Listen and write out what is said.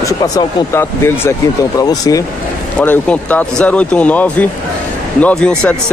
Deixa eu passar o contato deles aqui então para você. Olha aí o contato 0819 9177.